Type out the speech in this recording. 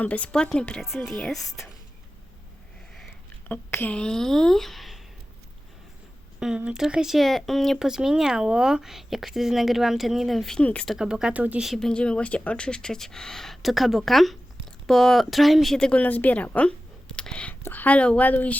Bezpłatny prezent jest. Okej. Trochę się u mnie pozmieniało. Jak wtedy nagrywałam ten jeden filmik z Toca Boca, to dzisiaj będziemy właśnie oczyszczać Toca Boca, bo trochę mi się tego nazbierało. No, halo, ładuj.